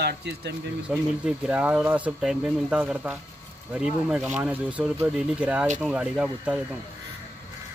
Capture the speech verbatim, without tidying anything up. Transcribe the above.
हर चीज़ time पे सब मिलती, किराया वराया सब टाइम पे मिलता करता। गरीब हूँ मैं, कमाने दो सौ रुपये डेली किराया देता हूँ, गाड़ी का गुत्ता देता हूँ।